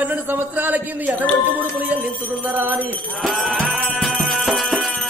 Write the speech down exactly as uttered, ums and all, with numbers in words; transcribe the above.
పన్నెండు సంవత్సరాల కింద ఎటువంటి ముడుపులు చెల్లించుకున్నారా అని.